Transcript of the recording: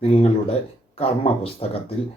നിങ്ങളുടെ കർമ്മപുസ്തകത്തിൽ.